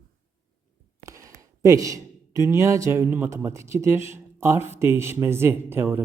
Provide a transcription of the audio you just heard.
5. Dünyaca ünlü matematikçidir. Arf değişmezi teoremi.